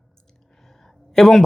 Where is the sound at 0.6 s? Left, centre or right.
Centre.